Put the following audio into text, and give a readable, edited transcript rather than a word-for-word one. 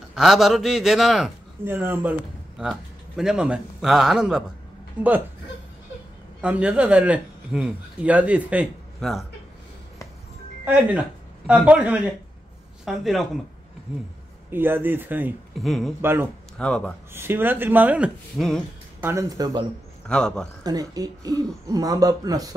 હા બારોટજી, જય નારાયણ. જય નારાયણ બાલુ. હા. મજામાં મેં? હા, આનંદ બાપા. બસ આમ જતા હતા એટલે યાદી થઈ. હા. એ દીના, આ કોણ છે? મજે શાંતિ રાખો. યાદી થઈ બાલુ. હા બાપા. શિવરાત્રીમાં આવ્યો ને, આનંદ થયો બાલુ. હા બાપા. અને એ મા બાપના.